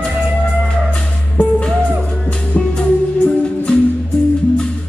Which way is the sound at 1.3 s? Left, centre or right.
Left.